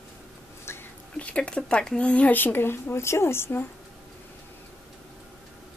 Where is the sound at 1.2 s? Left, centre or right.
Centre.